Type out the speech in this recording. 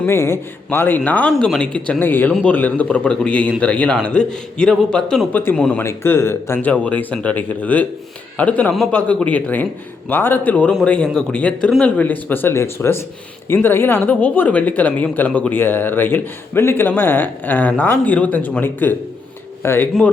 மாலை 4 மணிக்கு சென்னை எழும்பூரிலிருந்து புறப்படக்கூடிய இந்த ரயிலானது இரவு 10:33 மணிக்கு தஞ்சாவூரை சென்றடைகிறது. அடுத்து நம்ம பார்க்கக்கூடிய ட்ரெயின் வாரத்தில் ஒரு முறை இயங்கக்கூடிய திருநெல்வேலி ஸ்பெஷல் எக்ஸ்பிரஸ். இந்த ரயிலானது ஒவ்வொரு வெள்ளிக்கிழமையும் கிளம்பக்கூடிய ரயில். வெள்ளிக்கிழமை 4:25 மணிக்கு எக்மோர்.